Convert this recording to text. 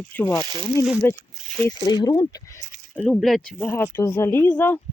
Рубцювати. Вони люблять кислий ґрунт, люблять багато заліза.